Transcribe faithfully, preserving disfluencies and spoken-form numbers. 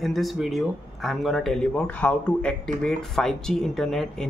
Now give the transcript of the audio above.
In this video, I'm gonna tell you about how to activate five G internet in